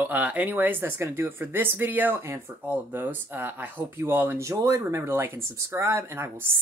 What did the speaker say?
Anyways, that's going to do it for this video and for all of those. I hope you all enjoyed. Remember to like and subscribe, and I will